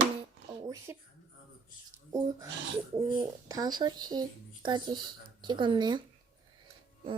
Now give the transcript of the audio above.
네, 55, 5시까지 찍었네요.